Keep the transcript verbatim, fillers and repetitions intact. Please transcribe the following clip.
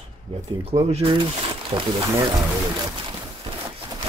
We got the enclosures. Hopefully there's more. Oh, here we go.